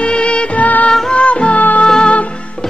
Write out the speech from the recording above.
Давам.